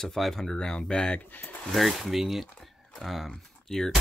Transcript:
It's a 500 round bag, very convenient. You're